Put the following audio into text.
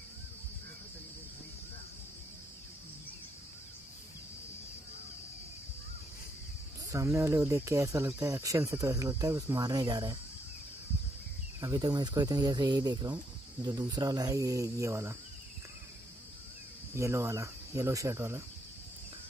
सामने वाले को देख के ऐसा लगता है, एक्शन से तो ऐसा लगता है बस मारने जा रहा है। अभी तक मैं इसको इतनी देर से यही देख रहा हूँ। जो दूसरा वाला है ये वाला येलो वाला, येलो शर्ट वाला।